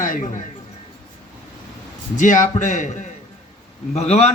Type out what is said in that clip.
બનાવ્યો, જે આપણે ભગવાન.